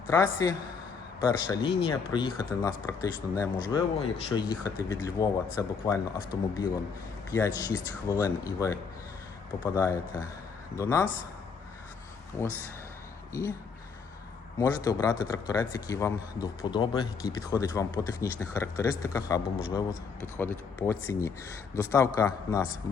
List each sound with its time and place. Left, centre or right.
0.1 s a man's voice: centre
12.3 s a man's voice: centre
14.6 s a man's voice: centre